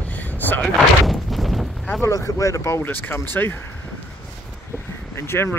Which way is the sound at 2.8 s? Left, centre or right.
Left.